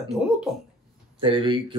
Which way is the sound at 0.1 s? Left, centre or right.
Centre.